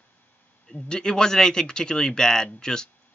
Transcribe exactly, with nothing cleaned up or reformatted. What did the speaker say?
It wasn't anything particularly bad, just